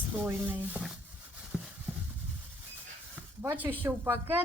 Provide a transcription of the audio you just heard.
Сойний. Бачу, що в пакет.